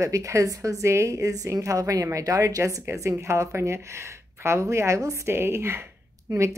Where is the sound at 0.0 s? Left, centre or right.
Right.